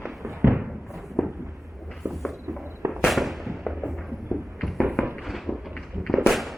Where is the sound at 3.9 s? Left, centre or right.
Centre.